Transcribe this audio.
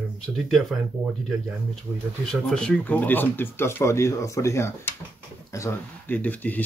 Så det er derfor, han bruger de der jernmeteoritter. Det er så et forsøg på. Men det er, som, det er også for lige at få det her, altså det.